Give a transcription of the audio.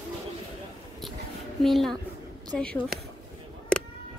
Mais là, ça chauffe.